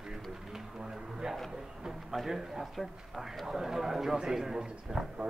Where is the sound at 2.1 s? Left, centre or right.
Centre.